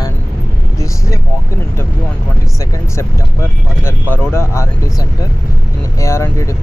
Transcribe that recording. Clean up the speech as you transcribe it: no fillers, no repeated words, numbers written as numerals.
And this is a walk-in interview on 22nd September for their Baroda R&D Center in AR&D.